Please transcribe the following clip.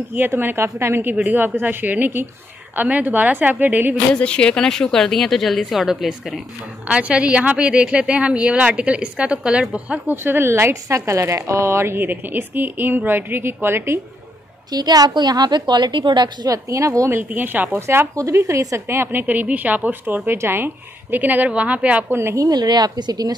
किया तो मैंने काफ़ी टाइम इनकी वीडियो आपके साथ शेयर नहीं की। अब मैंने दोबारा से आपके daily videos share करना शुरू कर दी हैं, तो जल्दी से ऑर्डर प्लेस करें। अच्छा जी, यहाँ पे ये देख लेते हैं हम ये वाला आर्टिकल। इसका तो कलर बहुत खूबसूरत है, लाइट सा कलर है। और ये देखें इसकी एम्ब्रॉयडरी की क्वालिटी, ठीक है। आपको यहाँ पे क्वालिटी प्रोडक्ट्स जो आती हैं ना वो मिलती हैं शापोर से। आप खुद भी ख़रीद सकते हैं, अपने करीबी शापोर स्टोर पे जाएँ, लेकिन अगर वहाँ पे आपको नहीं मिल रहे आपकी सिटी में।